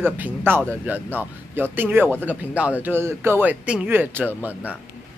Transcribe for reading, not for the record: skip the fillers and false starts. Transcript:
个频道的人哦，有订阅我这个频道的，就是各位订阅者们呐。